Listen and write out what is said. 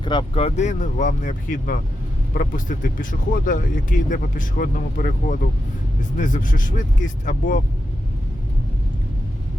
Крапка 1. Вам необхідно пропустити пішохода, який йде по пішохідному переходу, знизивши швидкість або